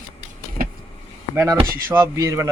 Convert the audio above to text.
বেনারসি, সব বিয়ের বেনারসি।